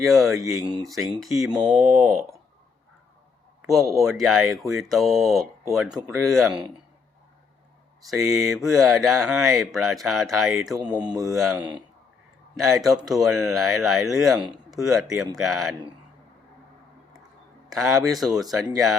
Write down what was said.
เย่อหยิ่งสิงขี้โม้ พวกโอดใหญ่คุยโตกวนทุกเรื่อง 4 เพื่อได้ให้ประชาไทยทุกมุมเมือง ได้ทบทวนหลายๆเรื่องเพื่อเตรียมการ ท้าพิสูจน์สัญญา